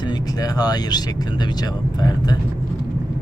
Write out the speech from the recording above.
Kesinlikle hayır şeklinde bir cevap verdi.